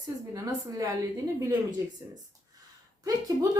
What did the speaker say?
Siz bile nasıl ilerlediğini bilemeyeceksiniz. Peki bu